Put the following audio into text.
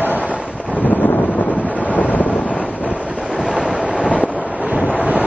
(no speech)